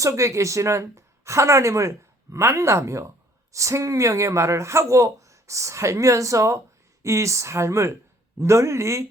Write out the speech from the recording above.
속에 계시는 하나님을 만나며 생명의 말을 하고 살면서 이 삶을 널리